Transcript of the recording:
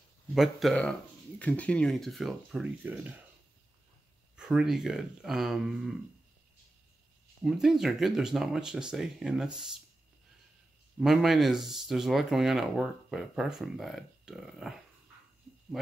But continuing to feel pretty good. Pretty good. When things are good, there's not much to say. And that's, my mind is, there's a lot going on at work, but apart from that,